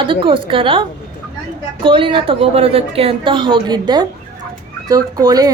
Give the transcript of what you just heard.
ಅದಕ್ಕೋಸ್ಕರ ಕೋಳಿನ ತಗೊಬರೋದಕ್ಕೆ ಅಂತ ಹೋಗಿದ್ದೆ. ಸೊ ಕೋಳಿ.